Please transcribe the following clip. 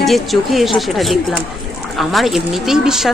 নিজের চোখে এসে সেটা দেখলাম। আমার এমনিতেই বিশ্বাস।